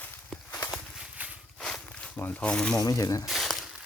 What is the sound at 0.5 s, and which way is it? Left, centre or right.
Walk, left.